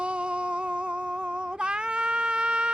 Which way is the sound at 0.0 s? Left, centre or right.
Right.